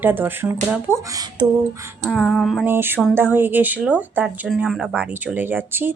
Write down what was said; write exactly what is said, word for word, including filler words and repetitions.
দর্শন করাবো। তো মানে সন্ধ্যা হয়ে গেছিলো, তার জন্য আমরা বাড়ি চলে যাচ্ছি।